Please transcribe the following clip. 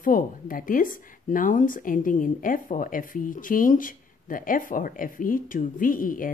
4, that is, nouns ending in F or FE change the F or FE to VEL.